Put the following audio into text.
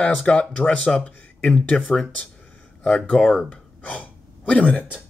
Mascot dress up in different garb. Wait a minute.